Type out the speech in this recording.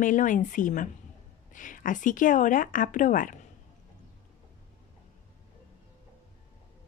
Encima. Así que ahora a probar.